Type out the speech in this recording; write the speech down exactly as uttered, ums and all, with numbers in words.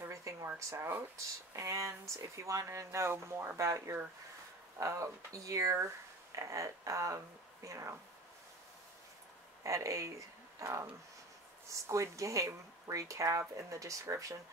Everything works out. And if you want to know more about your uh, year at, um, you know, at a um, Squid Game recap in the description.